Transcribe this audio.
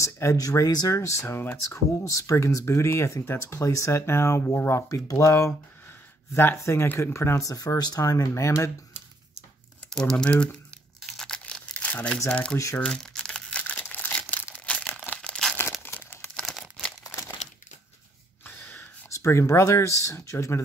Edge Razor, so that's cool. Spriggan's Booty, I think that's playset now. War Rock Big Blow. That thing I couldn't pronounce the first time in Mammoth or Mahmood. Not exactly sure. Spriggan Brothers, Judgment of